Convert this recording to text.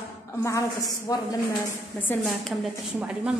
معرض الصور لما مازال ما كملتش المعلمة.